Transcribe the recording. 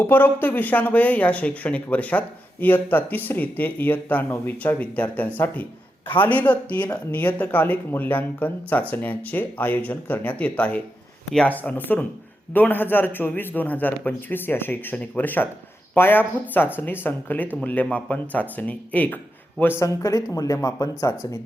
उपरोक्त विषयान्वये या शैक्षणिक वर्षात इयत्ता तिसरी ते इयत्ता नववीच्या विद्यार्थ्यांसाठी खालील तीन नियतकालिक मूल्यांकन चाचण्यांचे आयोजन करण्यात येत आहे. यास अनुसरून 2024-2025 या शैक्षणिक वर्षात पायाभूत चाचणी, संकलित मूल्यमापन चाचणी 1 व संकलित मूल्यमापन चाचणी.